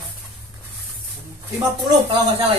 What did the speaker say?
50 kalau nggak salah.